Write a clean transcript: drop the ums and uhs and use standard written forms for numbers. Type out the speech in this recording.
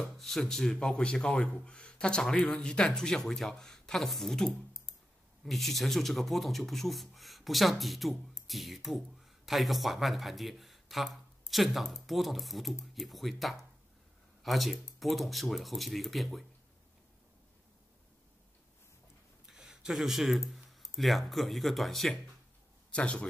甚至包括一些高位股，它涨了一轮，一旦出现回调，它的幅度，你去承受这个波动就不舒服，不像底部，它一个缓慢的盘跌，它震荡的波动的幅度也不会大，而且波动是为了后期的一个变轨。这就是两个，一个短线暂时回。